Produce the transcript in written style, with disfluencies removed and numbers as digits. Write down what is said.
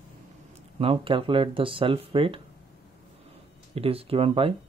Now calculate the self weight. It is given by